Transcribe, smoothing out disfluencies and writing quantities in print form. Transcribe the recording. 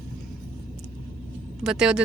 Бо ти один.